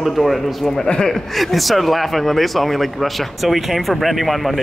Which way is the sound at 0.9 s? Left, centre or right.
Centre.